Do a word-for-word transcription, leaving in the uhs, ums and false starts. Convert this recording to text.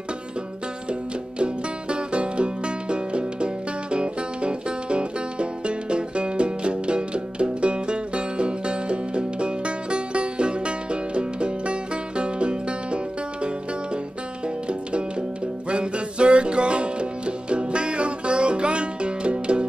When the circle be unbroken.